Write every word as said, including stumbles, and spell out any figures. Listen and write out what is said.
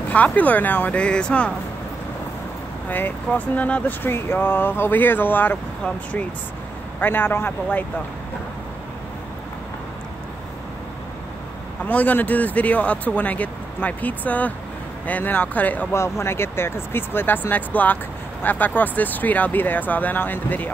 Popular nowadays, huh? All right, crossing another street, y'all. Over here is a lot of um, streets. Right now I don't have the light though. I'm only gonna do this video up to when I get my pizza, and then I'll cut it, well, when I get there, because pizza place, that's the next block. After I cross this street, I'll be there, so then I'll end the video.